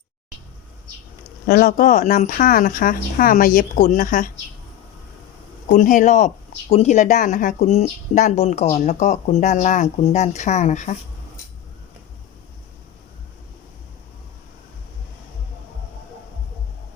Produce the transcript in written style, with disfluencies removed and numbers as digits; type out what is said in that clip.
แล้วเราก็นำผ้านะคะ ผ้ามาเย็บกุนนะคะ กุนให้รอบกุนทีละด้านนะคะ กุนด้านบนก่อน แล้วก็กุนด้านล่าง กุนด้านข้างนะคะ